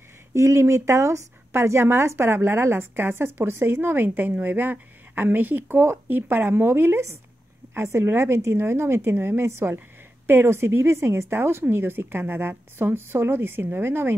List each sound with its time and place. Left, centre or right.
0.3 s speech: right